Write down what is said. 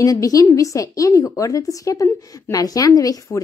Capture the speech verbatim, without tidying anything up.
In het begin wist hij enige orde te scheppen, maar gaandeweg voerde.